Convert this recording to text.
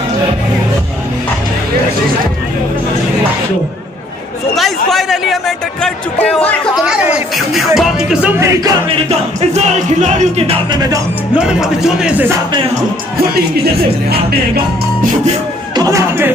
So guys finally हम enter कर चुके हैं और बाकी कसम मेरी कार मेरी दाम, इस सारे खिलाड़ियों के नाम में मैदान लड़े मत छोटे से साथ में हम 14 की जैसे हाथ में।